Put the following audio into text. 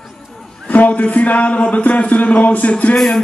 Grote finale wat betreft de nummers 2 en